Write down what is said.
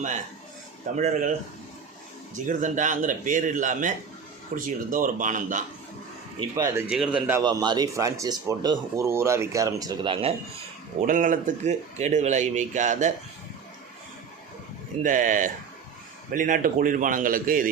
நம்ம தமிழர்கள் ஜிகர்தண்டாங்கிற பேர் இல்லாமல் குடிச்சிக்கிட்டு இருந்த ஒரு பானம் தான். இப்போ அது ஜிகர்தண்டாவாக மாறி ஃப்ரான்ச்சைஸ் போட்டு ஊர் ஊராக விற்க ஆரம்பிச்சிருக்கிறாங்க. உடல் நலத்துக்கு கேடு விளைவிக்காத இந்த வெளிநாட்டு குளிர்பானங்களுக்கு இது.